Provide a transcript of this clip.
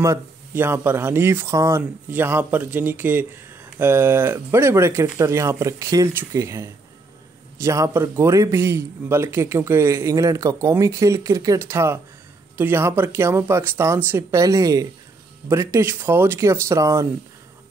यहाँ पर हनीफ खान, यहाँ पर यानी कि बड़े बड़े क्रिकेटर यहाँ पर खेल चुके हैं। यहाँ पर गोरे भी, बल्कि क्योंकि इंग्लैंड का कौमी खेल क्रिकेट था, तो यहाँ पर क़याम पाकिस्तान से पहले ब्रिटिश फ़ौज के अफसरान।